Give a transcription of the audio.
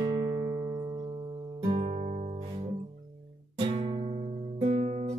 (no speech)